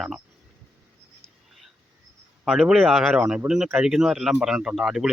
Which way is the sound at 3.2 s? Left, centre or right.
Centre.